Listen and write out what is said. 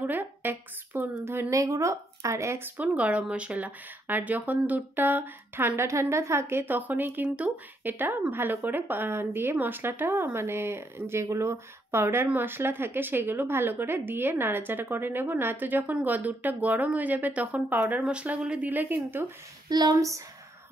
গুঁড়ো, 1 স্পুন ধনে গুঁড়ো আর 1 স্পুন গরম মশলা। আর যখন দুধটা ঠান্ডা ঠান্ডা থাকে তখনই কিন্তু এটা ভালো করে দিয়ে মশলাটা, মানে যেগুলো পাউডার মশলা থাকে সেগুলো ভালো করে দিয়ে নাড়াচাড়া করে নেব। নয়তো যখন দুধটা গরম হয়ে যাবে তখন পাউডার মশলাগুলো দিলে কিন্তু লাম্পস।